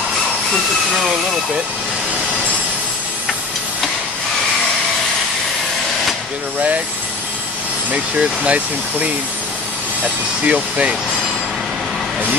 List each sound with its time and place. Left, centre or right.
7.9 s speech: right
10.4 s speech: right